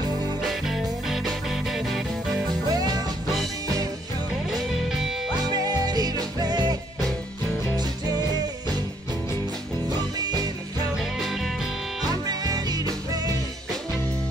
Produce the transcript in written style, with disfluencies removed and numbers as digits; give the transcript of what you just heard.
Well, put me in, coach. I'm ready to play today. Put me in, coach. I'm ready to play.